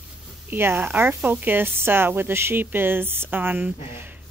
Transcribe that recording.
Yeah, our focus with the sheep is on